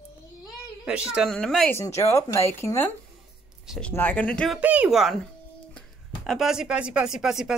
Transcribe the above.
But she's done an amazing job making them. So she's now going to do a bee one. A buzzy, buzzy, buzzy, buzzy, buzzy.